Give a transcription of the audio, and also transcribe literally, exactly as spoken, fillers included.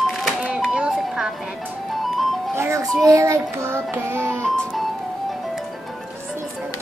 And it looks like Pop It. It looks really like Pop It. See something?